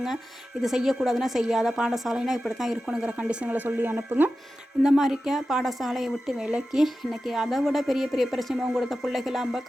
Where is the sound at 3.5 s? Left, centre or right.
Right.